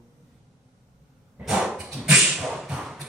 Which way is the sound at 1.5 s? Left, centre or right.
Centre.